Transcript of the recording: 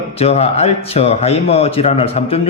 저하 알츠하이머 질환을 3.6